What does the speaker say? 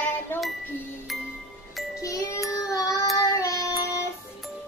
N O P Q R S.